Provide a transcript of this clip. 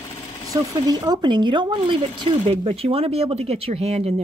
So for the opening, you don't want to leave it too big, but you want to be able to get your hand in there.